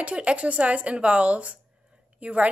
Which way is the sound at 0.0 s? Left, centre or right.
Right.